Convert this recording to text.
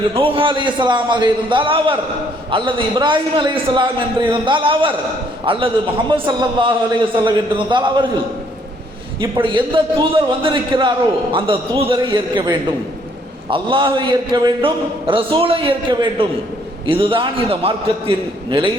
நூஹ் அலைஹிஸ்ஸலாமாக இருந்தால் அவர், அல்லது இப்ராஹிம் அலைஹிஸ்ஸலாம் என்று இருந்தால் அவர், அல்லது முஹம்மது ஸல்லல்லாஹு அலைஹி வஸல்லம் என்று இருந்தால் அவர்கள். இப்படி எந்த தூதர் வந்திருக்கிறாரோ அந்த தூதரை ஏற்க வேண்டும், அல்லாஹ்வை ஏற்க வேண்டும், ரசூலை ஏற்க வேண்டும். இதுதான் இந்த மார்க்கத்தின் நிலை.